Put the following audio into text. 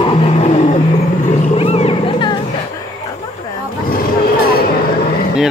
Ini.